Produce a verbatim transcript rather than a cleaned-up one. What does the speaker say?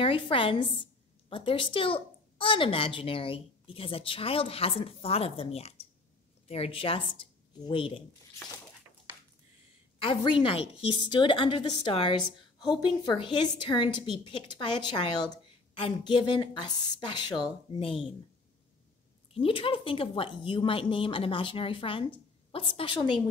Friends, but they're still unimaginary because a child hasn't thought of them yet. They're just waiting. Every night he stood under the stars, hoping for his turn to be picked by a child and given a special name. Can you try to think of what you might name an imaginary friend? What special name would